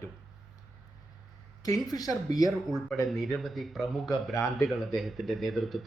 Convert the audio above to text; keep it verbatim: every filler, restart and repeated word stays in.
Kingfisher beer ഉൾപ്പെടെ നിരവധി പ്രമുഖ ബ്രാൻഡുകൾ അദ്ദേഹത്തിന്റെ നേതൃത്വത്തിൽ.